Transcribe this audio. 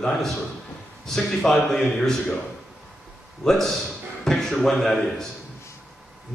Dinosaurs. 65 million years ago. Let's picture when that is.